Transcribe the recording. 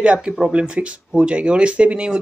भी आपकी problem fix हो जाएगी। और इससे भी नहीं।